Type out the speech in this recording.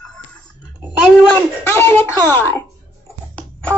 Everyone out of the car.